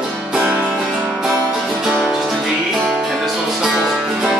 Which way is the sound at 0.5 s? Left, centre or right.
Centre.